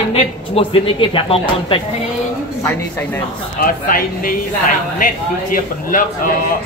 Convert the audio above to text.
និតឈ្មោះស៊ីនអីគេប្រាប់បងប្អូនតិច សៃនីសៃណេត សៃនីសៃណេតគឺជាពន្លក។